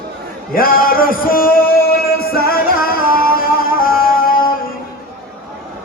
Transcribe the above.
ইয়া রাসূল সালাম।